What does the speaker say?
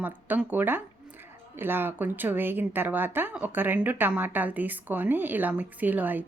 మొత్తం కూడా ఇలా కొంచెం వేగిన తర్వాత ఒక 2 టమాటాలు తీసుకొని ఇలా మిక్సీలో అయితే.